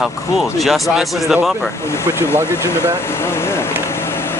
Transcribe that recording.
How cool, So just misses the bumper. When you put your luggage in the back. Oh, yeah.